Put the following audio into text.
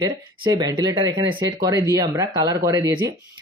সেই ভেন্টিলেটার এখানে সেট করে দিয়ে আমরা কালার করে দিয়েছি।